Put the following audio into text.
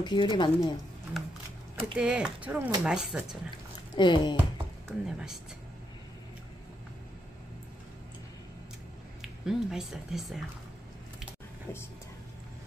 비율이 맞네요. 그때 초록무 맛있었잖아. 예. 끝내 맛있지. 맛있어요. 됐어요. 진짜.